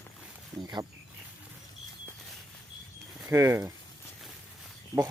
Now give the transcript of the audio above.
นี่ครับ คือ